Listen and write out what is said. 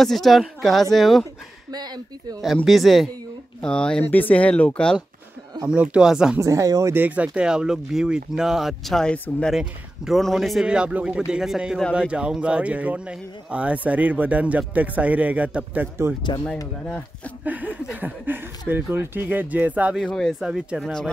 Sister कहाँ से हो? मैं एमपी से हूँ। एमपी से, एमपी से है लोकल। हम लोग तो आसाम से आए हो। देख सकते हैं आप लोग, व्यू इतना अच्छा है, सुंदर है। ड्रोन होने से भी आप लोगों को देखा सकते हो। जाऊंगा, ड्रोन नहीं है। शरीर बदन जब तक सही रहेगा तब तक तो चढ़ना ही होगा ना। बिल्कुल ठीक है, जैसा भी हो ऐसा भी चढ़ना होगा।